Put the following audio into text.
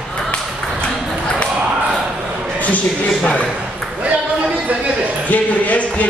Krzysiek, gdzie jest Marek? No ja go nie widzę, nie wiem. Wiewiór jest?